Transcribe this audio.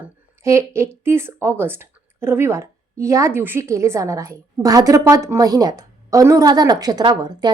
हे 31 ऑगस्ट रविवार या दिवशी केले जाणार आहे. भाद्रपद महिन्यात अनुराधा नक्षत्रावर त्या.